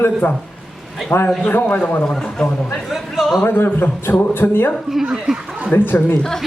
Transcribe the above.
놀랬다. 아, 넘어가, 넘어가, 넘어가, 넘어가, 넘어가. 빨리 노래 불러. 빨리 노래 불러. 좋니요? 네, 좋니.